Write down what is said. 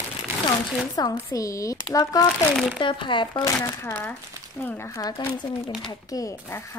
2 ชิ้น 2 สี แล้วก็เป็น Mr. Pineapple นะคะหนึ่งนะคะ ก็นี้จะมีเป็นแพ็กเกจนะคะ